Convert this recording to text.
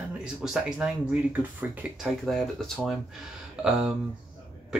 Was that his name? Really good free kick taker they had at the time. But